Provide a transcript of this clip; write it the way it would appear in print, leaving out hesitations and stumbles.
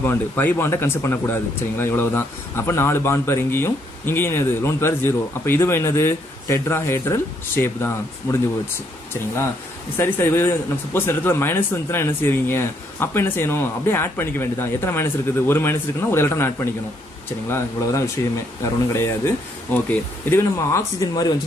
Bond, by பாண்டை consider பண்ணக்கூடாது. சரிங்களா? இவ்வளவுதான். அப்ப 4 பாண்ட் பேர் இங்கேயும் இங்கேயும் என்னது lone pair 0. அப்ப இதுவும் என்னது டெட்ராஹைட்ரல் ஷேப் தான். முடிஞ்சு போச்சு. சரிங்களா? சரி சரி, நம்ம சப்போஸ் இந்த இடத்துல மைனஸ் வந்துச்சுன்னா என்ன செய்வீங்க? அப்ப என்ன செய்யணும்? அப்படியே ஆட் பண்ணிக்க வேண்டியதான். எத்தனை மைனஸ் இருக்குது? ஒரு மைனஸ் இருக்குன்னா ஒரு எலக்ட்ரான் ஆட் பண்ணிக்கணும். சரிங்களா? இவ்வளவுதான் விஷயமே, வேற ஒன்றும் கிடையாது. ஓகே, இதுவே நம்ம ஆக்சிஜன் மாதிரி வந்து.